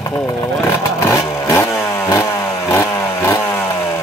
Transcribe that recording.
โอ้ย